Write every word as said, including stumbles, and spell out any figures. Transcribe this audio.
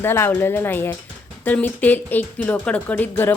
लावलेलं नाही आहे. तर मी तेल एक किलो कडकडीत गरम.